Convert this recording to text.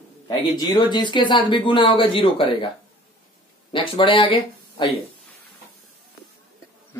कि जीरो जिसके साथ भी गुना होगा जीरो करेगा। नेक्स्ट बढ़े आगे, आइए।